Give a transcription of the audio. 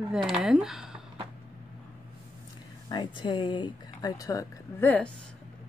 Then I took this.